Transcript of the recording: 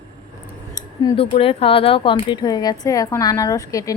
দুপুরের খাওয়া দাওয়া কমপ্লিট হয়ে গেছে, এখন আনারস কেটে।